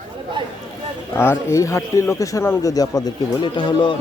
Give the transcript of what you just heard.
আর এই হাটটির লোকেশন আমি যদি আপনাদেরকে বলি, এটা হলো